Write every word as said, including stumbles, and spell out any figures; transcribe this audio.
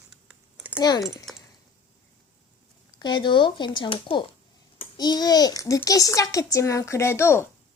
면 그래도 괜찮고, 이게 늦게 시작했지만 그래도.